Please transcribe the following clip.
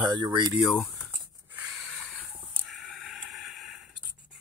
Have your radio.